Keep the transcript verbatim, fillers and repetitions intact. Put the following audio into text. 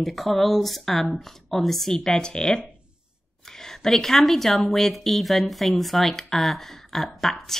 The corals um, on the seabed here. But it can be done with even things like uh, uh, bacteria.